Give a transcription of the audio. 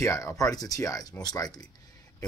Or party to TIs, most likely.